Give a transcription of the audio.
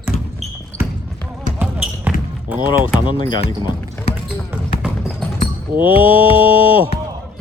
원호라고 다 넣는 게 아니구만. 오.